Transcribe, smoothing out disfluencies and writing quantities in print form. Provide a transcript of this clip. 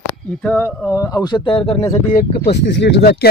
इथं औषध तयार करण्यासाठी एक 35 लिटरचा.